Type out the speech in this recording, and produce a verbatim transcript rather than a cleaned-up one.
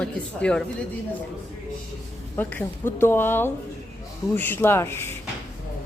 İstiyorum. Dilediğiniz gibi. Bakın bu doğal rujlar.